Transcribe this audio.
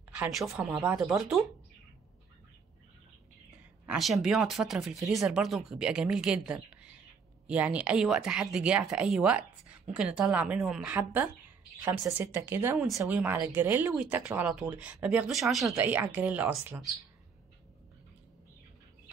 هنشوفها مع بعض برضو، عشان بيقعد فترة في الفريزر برضو بيبقى جميل جدا. يعني اي وقت حد جاع في اي وقت ممكن نطلع منهم حبة 5 6 كده ونسويهم على الجريل ويتاكلوا على طول، ما بياخدوش 10 دقايق على الجريل أصلا.